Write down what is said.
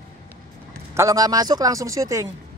Kalau nggak masuk langsung shooting.